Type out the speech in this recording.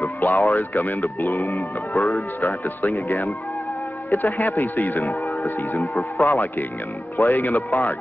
The flowers come into bloom, the birds start to sing again. It's a happy season, a season for frolicking and playing in the park.